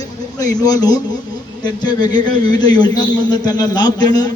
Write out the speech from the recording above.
पूर्ण इन्व्हॉल्व होऊन त्यांच्या वेगवेगळ्या विविध योजनांमधनं त्यांना लाभ देणं.